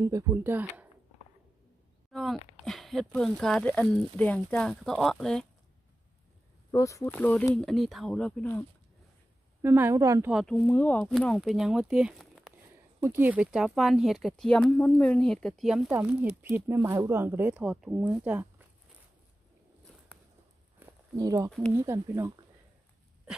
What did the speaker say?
ไปพุ้นจ้า น้อง เห็ดเผิ้งขาอันแดงจ้า ตะเอ้อเลย โรสฟุตโรลลิ่ง อันนี้เฒ่าแล้วพี่น้อง แม่หมายอุดรถอดถุงมือออกพี่น้อง เป็นหยังวะติ เมื่อกี้ไปจับว่านเห็ดกระเทียม มันบ่แม่นเห็ดกระเทียมจ้า มันเห็ดพิษ แม่หมายอุดรก็เลยถอดถุงมือจ้า นี่ดอกนึงคือกันพี่น้อง